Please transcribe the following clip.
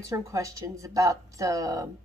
Answering questions about the